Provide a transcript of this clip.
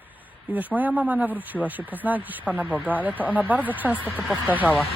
I wiesz, moja mama nawróciła się, poznała gdzieś Pana Boga, ale to ona bardzo często to powtarzała.